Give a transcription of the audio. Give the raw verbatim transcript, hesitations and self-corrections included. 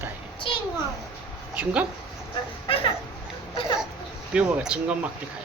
काय? Chewing gum. Chewing gum? पिऊ बघा, चिंगम मागते खायला.